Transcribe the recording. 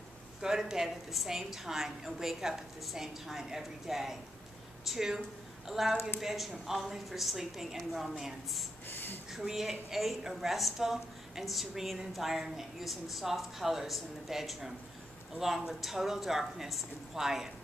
Go to bed at the same time and wake up at the same time every day. 2, allow your bedroom only for sleeping and romance. Create a restful and serene environment using soft colors in the bedroom, along with total darkness and quiet.